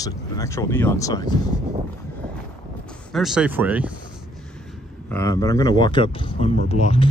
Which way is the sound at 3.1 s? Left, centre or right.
Centre.